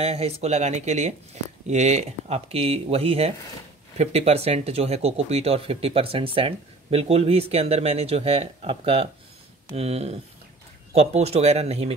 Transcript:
है इसको लगाने के लिए। ये आपकी वही है 50% जो है कोकोपीट और 50% सैंड। बिल्कुल भी इसके अंदर मैंने जो है आपका कंपोस्ट वगैरह नहीं।